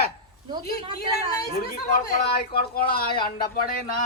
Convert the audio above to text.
মুরগি কড়কড়ায় কড়কড়ায় আন্ডা পড়ে না।